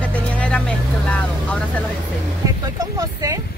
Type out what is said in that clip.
Que tenían era mezclado. Ahora se los enseño. Estoy con José.